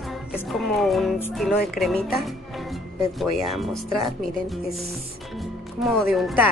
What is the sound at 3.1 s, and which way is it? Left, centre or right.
Speech, centre.